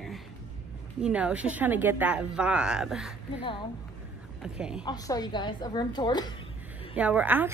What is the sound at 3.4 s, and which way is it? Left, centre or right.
Speech, centre.